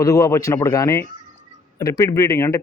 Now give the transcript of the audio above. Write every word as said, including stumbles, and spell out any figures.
పొదుగువాపు వచ్చినప్పుడు కానీ, repeat breeding అంటే.